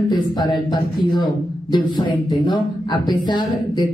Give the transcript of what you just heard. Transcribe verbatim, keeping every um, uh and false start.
Para el partido del frente, ¿no? A pesar de